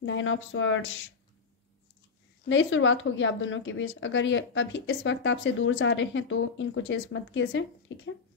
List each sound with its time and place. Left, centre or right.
0.0 s a woman's voice: left
2.4 s a woman's voice: left